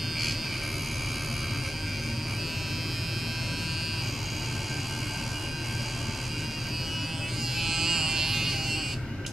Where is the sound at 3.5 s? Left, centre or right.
Centre.